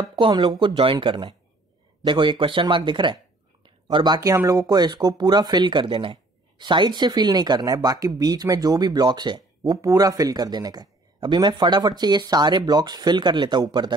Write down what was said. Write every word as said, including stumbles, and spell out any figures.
सबको हम लोगों को ज्वाइन करना है। देखो ये क्वेश्चन मार्क दिख रहा है, और बाकी हम लोगों को इसको पूरा फिल कर देना है। साइड से फिल नहीं करना है, बाकी बीच में जो भी ब्लॉक्स है वो पूरा फिल कर देने का है। अभी मैं फटाफट से ये सारे ब्लॉक्स फिल कर लेता हूँ ऊपर तक।